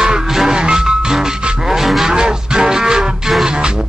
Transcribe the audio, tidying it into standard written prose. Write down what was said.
Las negras calientes.